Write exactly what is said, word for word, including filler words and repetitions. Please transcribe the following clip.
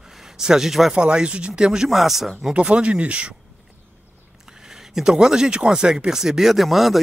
Se a gente vai falar isso de, em termos de massa, não estou falando de nicho. Então, quando a gente consegue perceber a demanda,